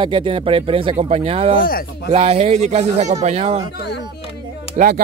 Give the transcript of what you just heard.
Que tiene experiencia acompañada. La Heidi casi se acompañaba. La